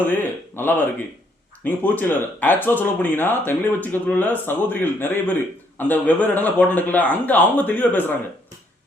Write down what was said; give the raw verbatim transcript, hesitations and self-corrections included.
நல்லாவா இருக்கு? நீங்க பொதுச் செயலாளர். ஆக்சுவலா சொல்ல போனீங்கன்னா தமிழக வெற்றி கழகத்தில் உள்ள சகோதரிகள் நிறைய பேர் அந்த வெவ்வேறு இடங்கள போராட்டம் நடக்கல, அங்க அவங்க தெளிவா பேசுறாங்க.